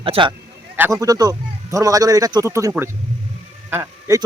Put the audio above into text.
আচ্ছা, এখন পর্যন্ত ধর্মগাজনের এটা চতুর্থ দিন পড়েছে। হ্যাঁ, এই।